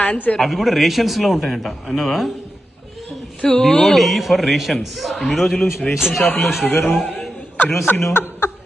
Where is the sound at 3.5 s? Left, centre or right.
Centre.